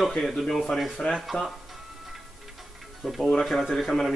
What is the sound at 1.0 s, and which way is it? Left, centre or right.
Speech, centre.